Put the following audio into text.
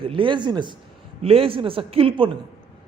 லேசினஸை kill பண்ணுங்கள்.